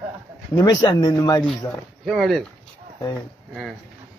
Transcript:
Nimesha nimaliza. Shamaliza. Eh. Eh.